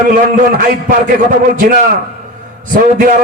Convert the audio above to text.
আমি London hide পার্কে কথা বলছি না, সৌদি আরব।